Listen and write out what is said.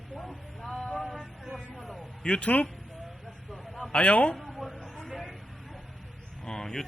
YouTube? Ayaw?